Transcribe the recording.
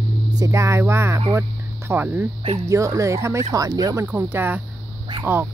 เสียดายว่าโบ๊ทถอนไปเยอะเลย ถ้าไม่ถอนเยอะมันคงจะ ออก